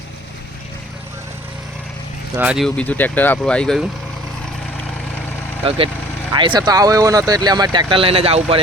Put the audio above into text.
તો આ જેવું બીજું ટ્રેક્ટર આપણું આવી ગયું, કારણ કે આઈસર તો આવો એવો નહોતો, એટલે અમારે ટ્રેક્ટર લઈને જ આવવું પડે.